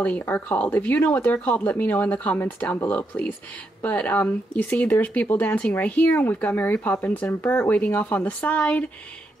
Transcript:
Are called. If you know what they're called, let me know in the comments down below, please. But you see there's people dancing right here, and we've got Mary Poppins and Bert waiting off on the side.